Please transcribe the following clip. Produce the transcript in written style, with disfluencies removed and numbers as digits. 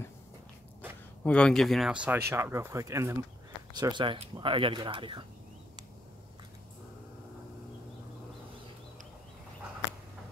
We'll go and give you an outside shot real quick, and then seriously, I gotta get out of here.